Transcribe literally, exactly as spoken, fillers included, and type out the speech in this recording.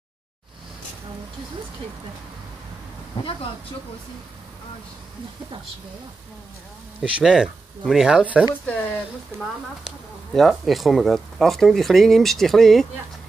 Da willst du es auskippen? Ja, geht schon, Rosi. Ah, ist, das ist schwer. Ist schwer. Muss ich helfen? Muss der, muss der Mann machen. Ja, ich komme gerade. Achtung, die Kleine nimmst die Kleine. Ja.